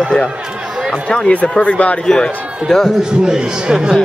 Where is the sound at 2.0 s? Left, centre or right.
Centre.